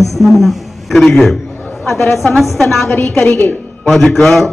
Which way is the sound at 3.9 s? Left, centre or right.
Centre.